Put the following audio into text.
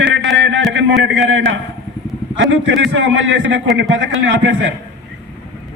రెడ్డి గారైనా, జగన్మోహన్ రెడ్డి గారైనా అందు తెలుగుదేశం అమలు చేసిన కొన్ని పథకాలను ఆపేశారు.